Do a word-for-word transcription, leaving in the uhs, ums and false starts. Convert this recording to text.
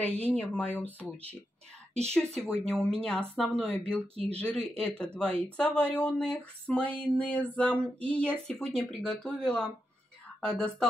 В моем случае. Еще сегодня у меня основное белки и жиры — это два яйца вареных с майонезом. И я сегодня приготовила, достала